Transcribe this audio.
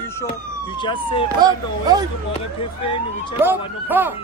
You just say Orlando West or Epiphany, whichever one of you.